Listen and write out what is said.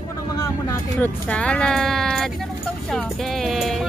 Fruit salad, cheesecake.